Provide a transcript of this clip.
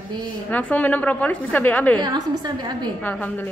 Langsung minum propolis bisa BAB? Ya, langsung bisa BAB. Alhamdulillah.